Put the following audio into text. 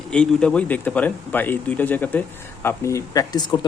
এই দুইটা বই দেখতে পারেন বা এই দুইটা জায়গাতে আপনি প্র্যাকটিস করতে।